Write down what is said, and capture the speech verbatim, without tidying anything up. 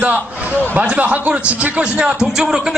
마지막 한 골을 지킬 것이냐, 동점으로 끝내.